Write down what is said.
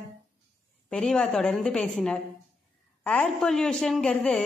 பெரியவா தொடர்ந்து பேசினார். ஏர் பொல்யூஷன்ங்கிறது